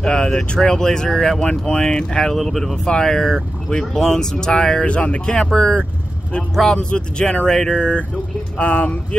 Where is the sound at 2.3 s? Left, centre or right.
Centre.